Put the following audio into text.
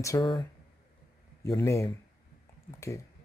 Enter your name. Ok.